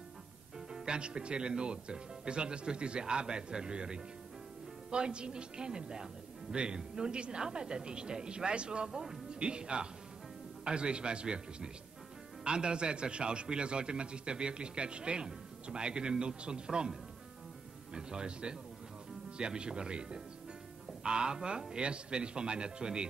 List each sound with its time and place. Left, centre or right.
0.6 s a man's voice: centre
17.9 s a man's voice: right